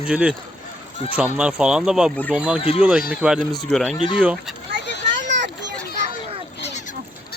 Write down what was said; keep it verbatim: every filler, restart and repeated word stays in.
Eğlenceli. Uçanlar falan da var. Burada onlar geliyorlar. Ekmek verdiğimizi gören geliyor. Hadi ben atayım, ben atayım.